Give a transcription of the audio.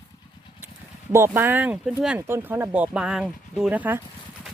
บอบบางเพื่อนๆ ต้นเขานะบอบบางดูนะคะ